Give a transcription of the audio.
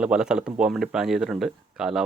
പല സ്ഥലത്തും പോകാൻ വേണ്ടി പ്ലാൻ ചെയ്തിട്ടുണ്ട്.